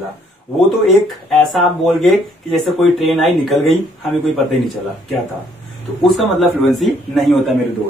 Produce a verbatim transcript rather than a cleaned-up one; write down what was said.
वो तो एक ऐसा आप बोल गए कि जैसे कोई ट्रेन आई निकल गई, हमें कोई पता ही नहीं चला क्या था, तो उसका मतलब फ्लुएंसी नहीं होता मेरे दोस्त।